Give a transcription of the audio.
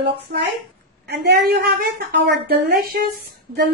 Looks like. And there you have it, our delicious,